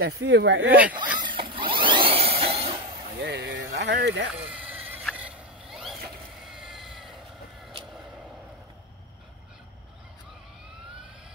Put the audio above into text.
That feel right there. Oh, yeah, I heard that one.